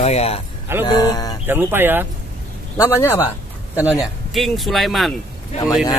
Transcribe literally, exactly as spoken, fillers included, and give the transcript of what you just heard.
Oh ya. Halo bro, Nah, jangan lupa ya. Namanya apa? Channelnya? King Sulaiman. Namanya.